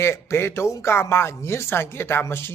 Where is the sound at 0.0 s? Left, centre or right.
Left.